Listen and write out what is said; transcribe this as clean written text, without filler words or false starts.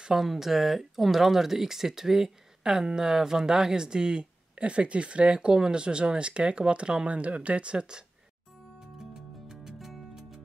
Van onder andere de X-T2. En vandaag is die effectief vrijgekomen, dus we zullen eens kijken wat er allemaal in de update zit.